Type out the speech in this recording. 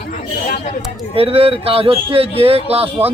এদের কাজ হচ্ছে যে ক্লাস 1।